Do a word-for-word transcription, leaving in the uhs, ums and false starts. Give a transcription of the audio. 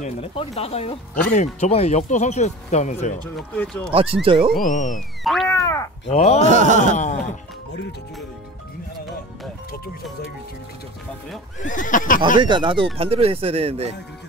옛날에? 허리 나가요. 어머님 저번에 역도 선수였다면서요? 저 역도했죠. 아, 진짜요? 어, 어. 와. 머리를 저쪽에 눈이 하나가 저쪽이 정상이고 이쪽이 비정상. 아, 그래요? 아, 그러니까 나도 반대로 했어야 되는데. 아, 그렇게.